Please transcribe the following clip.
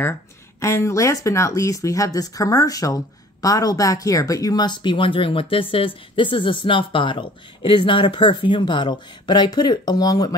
And last but not least, we have this commercial bottle back here, but you must be wondering what this is. This is a snuff bottle. It is not a perfume bottle, but I put it along with my